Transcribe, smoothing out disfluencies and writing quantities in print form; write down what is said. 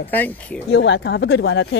Thank you. You're welcome. Have a good one, okay?